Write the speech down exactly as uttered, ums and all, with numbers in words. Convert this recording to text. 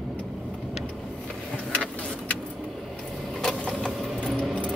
(no speech)